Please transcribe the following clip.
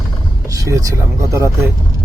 শুয়েছিলাম। গত রাতে।